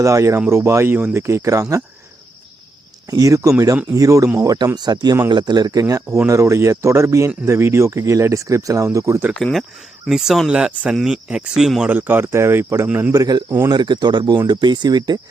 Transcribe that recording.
50,000 ரூபாய் வந்து கேட்குறாங்க. இருக்கும் இடம் ஈரோடு மாவட்டம் சத்தியமங்கலத்தில் இருக்குங்க. ஓனருடைய தொடர்பு எண் இந்த வீடியோக்கு கீழே டிஸ்கிரிப்ஷனில் வந்து கொடுத்துருக்குங்க. நிசானில் சன்னி XV model car தேவைப்படும் நண்பர்கள் ஓனருக்கு தொடர்பு கொண்டு பேசிவிட்டு